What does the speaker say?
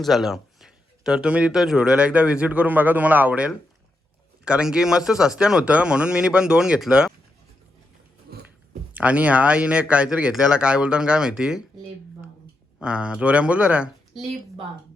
झालं. तर तुम्ही तिथं झुडिओला एकदा व्हिजिट करून बघा, तुम्हाला आवडेल, कारण की मस्त सस्त्यान होतं म्हणून मी पण दोन घेतलं. आणि हा हिने काहीतरी घेतलेला, काय बोलता काय माहिती. Lip balm. हां, जोऱ्यान बोल जरा. Lip balm.